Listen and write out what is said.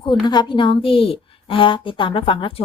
คุณนะคะพี่น้องที่นะคะติดตามรับฟังรับชม